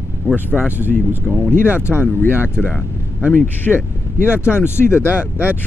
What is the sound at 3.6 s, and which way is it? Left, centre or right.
Speech, left.